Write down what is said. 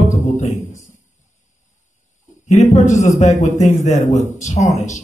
Corruptible things. He didn't purchase us back with things that were tarnished.